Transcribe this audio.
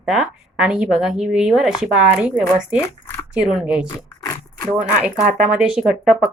आणि ही बघा, ही विळीवर अशी बारीक व्यवस्थित चिरून घ्यायची. दोन एका हातामध्ये अशी घट्ट.